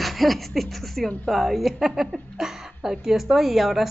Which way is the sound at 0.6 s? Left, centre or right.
Centre.